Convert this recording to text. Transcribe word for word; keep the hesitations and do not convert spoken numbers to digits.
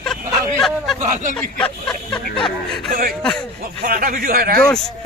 জোর।